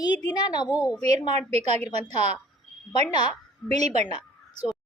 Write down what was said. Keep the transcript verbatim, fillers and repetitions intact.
ಈ ದಿನ ನಾವು ವೇರ್ ಮಾಡಬೇಕಾಗಿರುವಂಥ ಬಣ್ಣ ಬಿಳಿ ಬಣ್ಣ. ಸೊ.